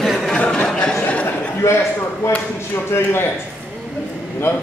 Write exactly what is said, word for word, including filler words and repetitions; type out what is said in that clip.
If you ask her a question, she'll tell you the answer. You know?